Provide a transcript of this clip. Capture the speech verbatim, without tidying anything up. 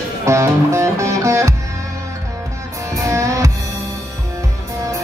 (no speech)